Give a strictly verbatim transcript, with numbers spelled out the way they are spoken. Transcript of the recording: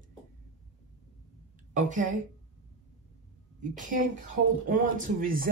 Okay? You can't hold on to resentment.